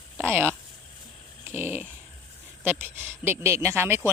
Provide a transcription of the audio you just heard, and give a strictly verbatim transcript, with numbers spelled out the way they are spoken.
ได้เหรอ โอเค แต่เด็กๆนะคะ ไม่ควร